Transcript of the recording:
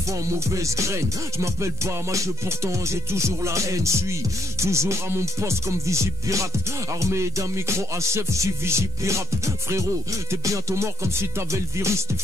Mauvaise graine, je m'appelle pas Mathieu, pourtant j'ai toujours la haine. Je suis toujours à mon poste comme Vigipirate, armé d'un micro HF, je suis Vigipirate. Frérot, t'es bientôt mort comme si t'avais le virus.